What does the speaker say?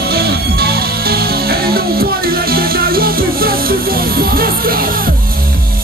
Ain't no party like the Nairobi Festival. Let's go!